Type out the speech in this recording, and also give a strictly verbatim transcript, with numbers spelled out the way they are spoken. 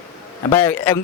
ভাই। এখন।